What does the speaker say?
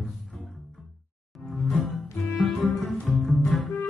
(no speech)